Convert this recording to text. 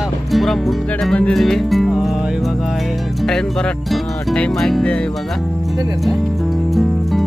ಪೂರ ಮುಂದ್ಗಡೆ ಬಂದಿದೀವಿ. ಇವಾಗ ಟ್ರೈನ್ ಬರೋ ಟೈಮ್ ಆಗಿದೆ ಇವಾಗ.